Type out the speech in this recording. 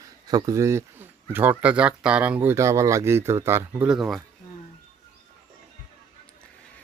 সব কিছু। এই ঝড়টা যাক, তার আনবো, এটা আবার লাগিয়ে দিতে হবে তার, বুঝলে তোমার।